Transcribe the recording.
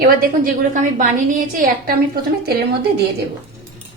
এবার দেখুন যেগুলোকে আমি বানিয়ে নিয়েছি, একটা আমি প্রথমে তেলের মধ্যে দিয়ে দেব।